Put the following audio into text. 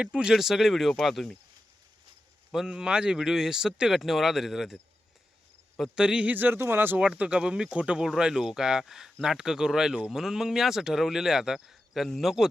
To Z सगळे video पहा तुम्ही, पण माझे व्हिडिओ हे सत्य घटनेवर आधारित राहतात. पण तरीही जर तुम्हाला असं वाटतं का बा मी खोटं बोलू राहिलो का नाटकं करू राहिलो, म्हणून मग मी असं ठरवलेलं आहे आता का नको.